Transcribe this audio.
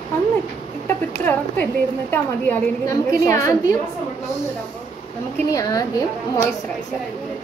അന്ന് ഇട്ടപ്പോ ഇത്ര ഇറക്കല്ലേ ഇരുന്നിട്ടാ മതിയാളി എനിക്ക്. നമുക്കിനി ആദ്യം മോയ്സ്ചറൈസർ.